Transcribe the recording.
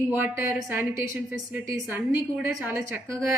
Water, sanitation facilities అన్నీ కూడా చాలా చక్కగా.